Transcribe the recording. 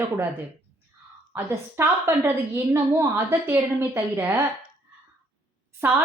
கூடாது. அதை ஸ்டாப் பண்ணுறதுக்கு என்னமோ அதை தேடணுமே தவிர.